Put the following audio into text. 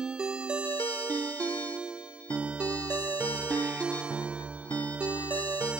(no speech)